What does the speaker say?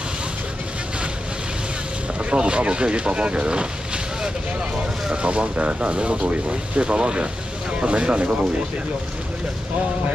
啊，讲啊无叫去包包起来咯，包包起来，等下免阁无用啊，这包包起来，我免等下阁无用。